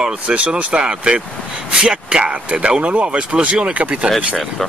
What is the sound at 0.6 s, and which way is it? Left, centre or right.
Speech, right.